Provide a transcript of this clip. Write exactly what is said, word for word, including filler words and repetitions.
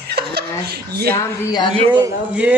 ये श्याम जी यादव ये ये।